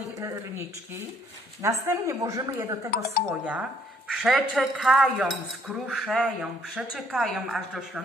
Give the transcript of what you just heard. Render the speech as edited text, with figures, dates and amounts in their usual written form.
Pierniczki. Następnie włożymy je do tego słoja. Przeczekają, skruszeją, przeczekają aż do świąt.